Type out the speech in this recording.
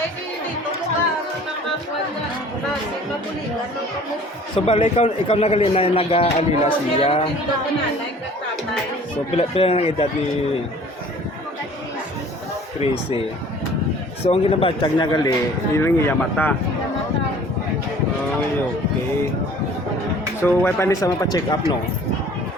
Dito mo ka, makakuan nga, basi mabuligan man kamo. So, bale, ikaw na gali na nagaalila siya. Dito ko nanay kag tatay. So, pila ang edad ni Tracy? So, ang ginabatyag niya gali, ilang iya mata. Ay, okay. So, way pa ni sa mapa-check up, no?